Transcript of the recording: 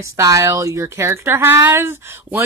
Style your character has.